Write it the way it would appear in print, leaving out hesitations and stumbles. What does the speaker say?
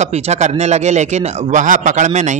पीछा करने लगे, लेकिन वह पकड़ में नहीं।